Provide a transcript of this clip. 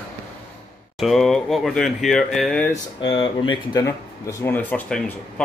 So what we're doing here is we're making dinner. This is one of the first times,